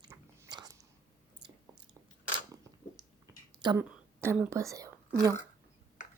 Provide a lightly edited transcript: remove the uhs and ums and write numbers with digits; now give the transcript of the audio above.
다음에 보세요. 안녕.